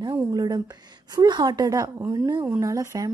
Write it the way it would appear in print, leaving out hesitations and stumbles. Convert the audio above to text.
உங்களோட ஃபுல் ஹார்ட்டடாக ஒன்று உன்னால் ஃபேமிலி.